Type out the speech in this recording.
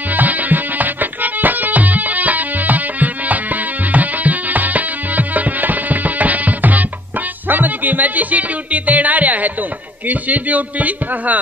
समझ गई मैं, जिसी ड्यूटी देना रहा है तू। किसी ड्यूटी? हाँ।